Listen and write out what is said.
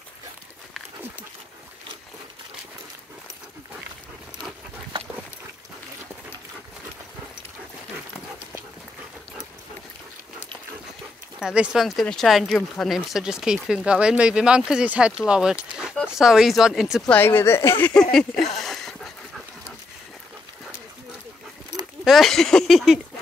Now this one's going to try and jump on him, so just keep him going. Move him on because his head's lowered, so he's wanting to play with it.